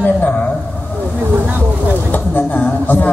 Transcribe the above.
แน่นหนา นั่นนะเอา